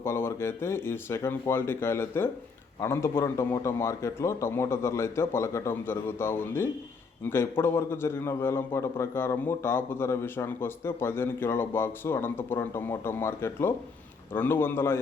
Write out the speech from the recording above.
రూపాయల వరకు అయితే ఈ సెకండ్ క్వాలిటీ కాయలు అయితే అనంతపురం టమోటా మార్కెట్లో టమోటా ధరలు అయితే పలకటం జరుగుతూ ఉంది. ఇంకా ఇప్పటి వరకు జరిగిన వేలంపాట ప్రకారము టాప్ ధర విషయానికి వస్తే 15 కిలోల బాక్సు అనంతపురం టమోటా మార్కెట్లో 200.